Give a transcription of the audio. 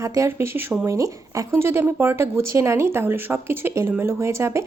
হাতে আর বেশি সময় নেই। এখন যদি আমি পরোটা গুছিয়ে না নিই তাহলে সব কিছু এলোমেলো হয়ে যাবে।